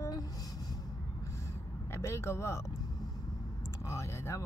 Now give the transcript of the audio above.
I better go up. Oh yeah, that.